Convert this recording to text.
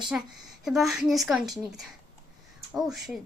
Się chyba nie skończy nigdy. Oh shit.